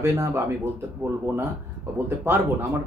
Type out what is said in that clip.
না বা আমি বলবো না বা বলতে পারবো না। আমার।